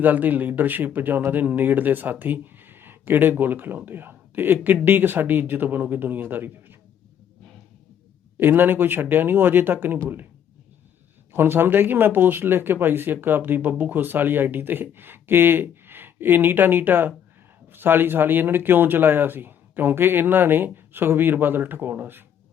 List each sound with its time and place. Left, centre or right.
0.0 s speech: right
8.4 s speech: right
11.3 s speech: right